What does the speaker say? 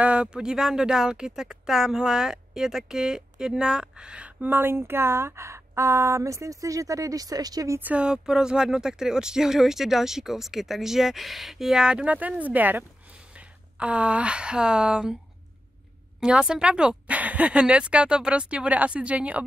Podívám do dálky, tak tamhle je taky jedna malinká a myslím si, že tady, když se ještě víc porozhlednu, tak tady určitě budou ještě další kousky, takže já jdu na ten sběr a měla jsem pravdu. Dneska to prostě bude asi zřejmě.